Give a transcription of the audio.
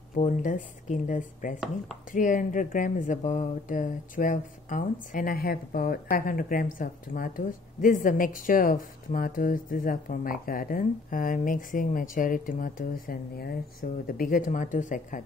Boneless, skinless breast meat. 300 grams is about 12 ounce, and I have about 500 grams of tomatoes. This is a mixture of tomatoes. These are from my garden. I'm mixing my cherry tomatoes and yeah, so the bigger tomatoes I cut.